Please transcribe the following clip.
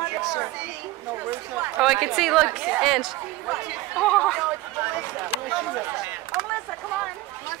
Oh, I can see, look, Ange. Oh, Melissa, come on.